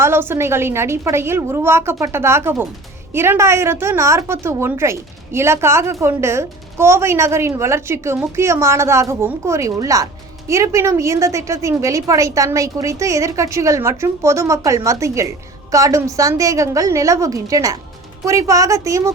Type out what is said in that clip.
ஆலோசனைகளின் அடிப்படையில் உருவாக்கப்பட்டதாகவும் 2041ஐ இலக்காக கொண்டு கோவை நகரின் வளர்ச்சிக்கு முக்கியமானதாகவும் கூறியுள்ளார். இருப்பினும் இந்த திட்டத்தின் வெளிப்படைத்தன்மை குறித்து எதிர்க்கட்சிகள் மற்றும் பொதுமக்கள் மத்தியில் கடும் சந்தேகங்கள் நிலவுகின்றன. குறிப்பாக திமுக.